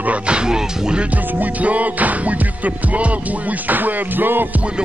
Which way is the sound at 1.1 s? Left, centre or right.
Right.